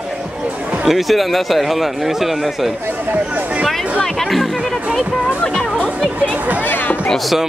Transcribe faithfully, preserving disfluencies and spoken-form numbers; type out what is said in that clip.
Let me sit on that side. Hold on. Let me sit on that side. Martin's like, I don't know if they're gonna take her. I'm like, I hope they take her. Yeah. What's up?